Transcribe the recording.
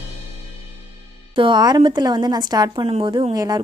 so ஆரம்பத்தில் வந்து நான் ஸ்டார்ட் பண்ணும்போது உங்கள் எல்லாருக்கும்